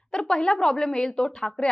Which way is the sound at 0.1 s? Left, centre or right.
Centre.